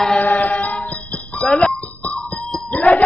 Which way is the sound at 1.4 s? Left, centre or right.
Left.